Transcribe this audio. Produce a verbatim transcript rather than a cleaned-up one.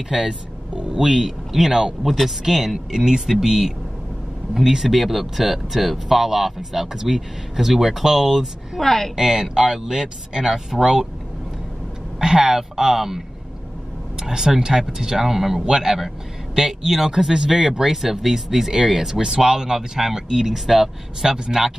Because we, you know, with the skin, it needs to be needs to be able to to, to fall off and stuff, because we because we wear clothes, right? And our lips and our throat have um a certain type of tissue. I don't remember, whatever. They, you know, because it's very abrasive, these these areas. We're swallowing all the time, we're eating stuff, stuff is knocking.